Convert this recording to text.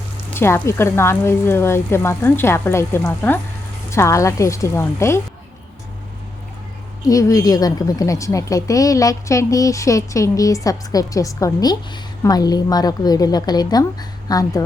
చేప ఇక్కడ non veg అయితే మాత్రం చేపలు అయితే మాత్రం చాలా టేస్టీగా ఉంటాయి. ఈ వీడియో కనుక మీకు నచ్చినట్లయితే లైక్ చేయండి, షేర్ చేయండి, సబ్స్క్రైబ్ చేసుకోండి. మళ్ళీ మరొక వీడియోలో కలుద్దాం. అంతవరకు.